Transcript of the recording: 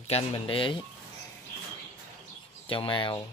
Canh mình để ý. Chào mào.